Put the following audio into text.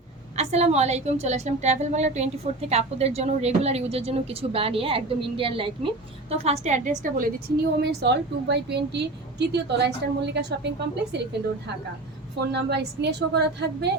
আসসালামু আলাইকুম, চলে আসলাম ট্রাভেল বাংলা 24 থেকে আপুদের জন্য রেগুলার ইউজের জন্য কিছু ব্রা নিয়ে, একদম ইন্ডিয়ান লাইক me. তো ফার্স্টে অ্যাড্রেসটা বলে দিচ্ছি, new women's hall 2/20, তৃতীয় তলা, eastern Mallika shopping complex, Elephant Road, Dhaka. Phone number স্ক্রিনে শো করা থাকবে।